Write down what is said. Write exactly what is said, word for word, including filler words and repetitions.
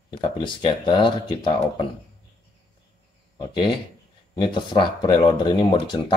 Kita pilih scatter, kita open. Oke, ini terserah preloader ini mau dicentang.